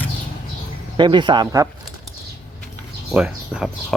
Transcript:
เล่มที่3ครับ โอ้ยนะครับขอ